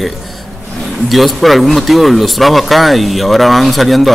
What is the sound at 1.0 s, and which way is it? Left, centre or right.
Speech, centre.